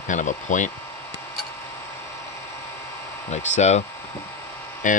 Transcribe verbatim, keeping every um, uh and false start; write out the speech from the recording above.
Kind of a point, like so. And